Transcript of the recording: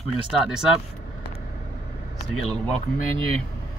We're going to start this up. So you get a little welcome menu.